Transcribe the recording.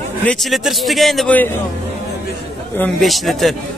Necha litr sutiga endi bu? 15 litr.